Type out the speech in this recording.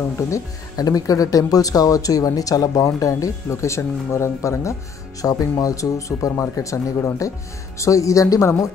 ఉంటుంది. అండ్ మీకు ఇక్కడ టెంపుల్స్ కావచ్చు, ఇవన్నీ చాలా బాగుంటాయండి. లొకేషన్ పరంగా shopping malls, super markets అన్నీ కూడా ఉంటాయి. సో ఇదండి మనము.